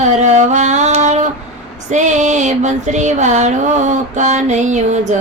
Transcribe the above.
વાળો સે બંસરી વાળો કાનૈયો.